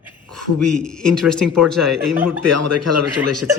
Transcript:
খুবই ইন্টারেস্টিং পর্যায়ে এই মুহূর্তে আমাদের খেলাটা চলে এসেছে।